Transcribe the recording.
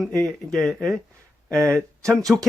이게 참 좋게.